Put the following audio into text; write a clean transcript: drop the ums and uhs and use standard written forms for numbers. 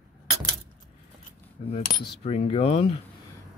And that's the spring gone.